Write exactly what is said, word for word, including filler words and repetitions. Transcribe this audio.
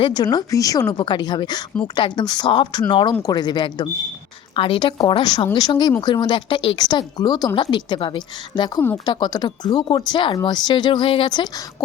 জন্য ভীষণ উপকারী হবে। মুখটা একদম সফট নরম করে দেবে একদম। আর এটা করার সঙ্গে সঙ্গেই মুখের মধ্যে একটা এক্সট্রা গ্লো তোমরা দেখতে পাবে। দেখো মুখটা কতটা গ্লো করছে আর ময়শ্চারাইজার হয়ে গেছে।